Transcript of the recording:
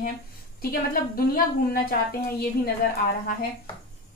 हैं, ठीक है, मतलब दुनिया घूमना चाहते हैं, ये भी नजर आ रहा है।